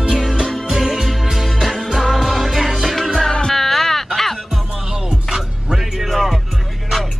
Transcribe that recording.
Out.